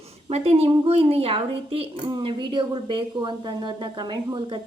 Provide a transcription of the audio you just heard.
ಮತ್ತು ನಿಮಗೂ ಇನ್ನು ಯಾವ ರೀತಿ ವೀಡಿಯೋಗಳು ಬೇಕು ಅಂತ ಅನ್ನೋದನ್ನ ಕಮೆಂಟ್ ಮೂಲಕ.